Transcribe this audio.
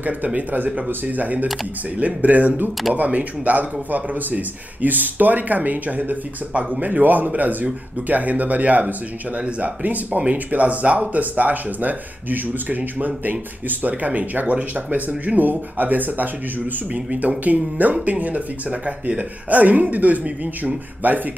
Quero também trazer para vocês a renda fixa. E lembrando, novamente, um dado que eu vou falar para vocês. Historicamente, a renda fixa pagou melhor no Brasil do que a renda variável, se a gente analisar, principalmente pelas altas taxas, né, de juros que a gente mantém historicamente. Agora a gente está começando de novo a ver essa taxa de juros subindo. Então, quem não tem renda fixa na carteira ainda em 2021 vai ficar